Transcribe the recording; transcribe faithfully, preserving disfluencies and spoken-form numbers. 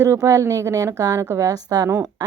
రూపాయలు నీకు నేను కానుక వేస్తాను.